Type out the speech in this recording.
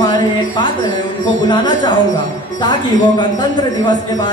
हमारे एक पात्र हैं, उनको बुलाना चाहूंगा ताकि वो गणतंत्र दिवस के बारे।